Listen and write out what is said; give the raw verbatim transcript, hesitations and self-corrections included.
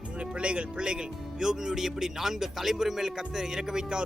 உன்னுடைய பிள்ளைகள் பிள்ளைகள் யோபினுடைய எப்படி நான்கு தலைமுறை மேல் கர்த்தர் இறக்க வைத்தார்.